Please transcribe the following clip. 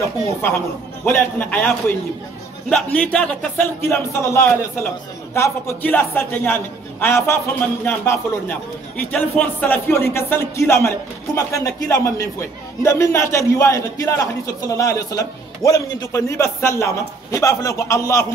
La kumoo fahamu noo. Wo le ye a tinna a ye a koyindi. Nda niŋ i taata ka sali kiilaa ma sallallahu alaihi wasallam, ka a fo ko kiilaa salita ɲaamiŋ, a ye a fo a faŋ ma ɲaamiŋ, m be a foloo ɲaamiŋ. I téléphone salafiyolu i ka sali kiilaa ma le, kuma kaŋ na kiilaa maŋ miŋ fo i ye. Nda miŋ naata riwaaya to kiilaa la hadiisoo sallallahu alaihi wasallam, wo le mu ɲiŋ ti ko niŋ i be sali la a ma, i be a fo la ko Allahumma.